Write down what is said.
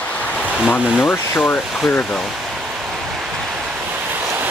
I'm on the North Shore at Clearville.